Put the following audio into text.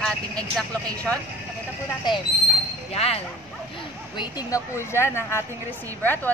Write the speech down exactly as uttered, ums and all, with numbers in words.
Ating exact location. Pakita po natin. Yan. Waiting na po dyan ang ating receiver at